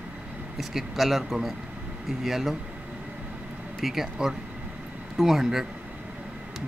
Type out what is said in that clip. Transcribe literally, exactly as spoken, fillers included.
इसके कलर को मैं येलो, ठीक है, और टू हंड्रेड।